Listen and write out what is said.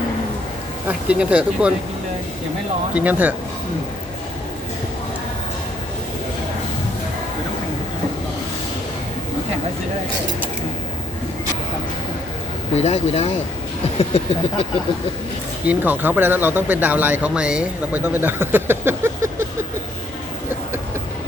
อ่ะกินกันเถอะทุกคน กินเลยเดี๋ยวไม่ร้อน กินกันเถอะ เดี๋ยวน้ำแข็ง น้ำแข็งก็ซื้อได้ คุยได้คุยได้ กินของเขาไปแล้วเราต้องเป็น downline เขาไหมเราไปต้องเป็นดาว